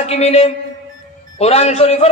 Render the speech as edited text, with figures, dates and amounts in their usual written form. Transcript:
Hakimine Kuran Corifor